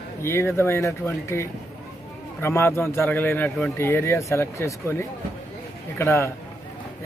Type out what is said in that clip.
ఏ విధమైనటువంటి ప్రమాదం జరగలేనటువంటి area select చేసుకొని ఇక్కడ.